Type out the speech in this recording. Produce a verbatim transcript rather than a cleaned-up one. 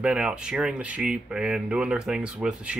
Been out shearing the sheep and doing their things with the sheep.